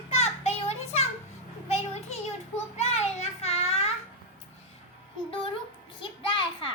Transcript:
ก็ไปดูที่ช่องไปดูที่ YouTube ได้เลยนะคะ ดูทุกคลิปได้ค่ะ